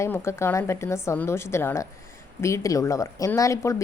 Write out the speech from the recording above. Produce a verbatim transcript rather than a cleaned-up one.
ഒക്കെ കാണാൻ പറ്റുന്ന സന്തോഷത്തിലാണ് വീട്ടിലുള്ളവർ. എന്നാലിപ്പോൾ.